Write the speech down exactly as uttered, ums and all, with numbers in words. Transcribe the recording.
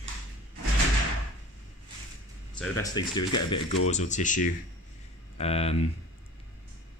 So the best thing to do is get a bit of gauze or tissue, um,